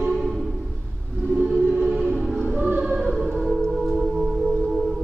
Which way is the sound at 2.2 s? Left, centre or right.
Centre.